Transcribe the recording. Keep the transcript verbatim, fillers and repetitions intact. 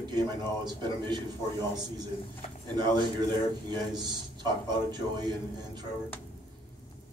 Game, I know it's been an issue for you all season, and now that you're there, can you guys talk about it, Joey and, and Trevor?